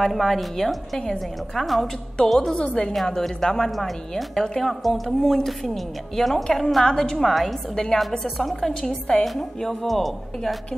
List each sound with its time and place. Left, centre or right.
0.0 s a woman's voice: centre
2.5 s a woman's voice: left
3.2 s a woman's voice: centre
7.2 s a woman's voice: centre
7.7 s a woman's voice: centre